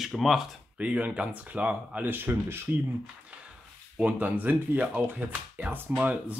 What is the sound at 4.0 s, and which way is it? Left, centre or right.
Speech, right.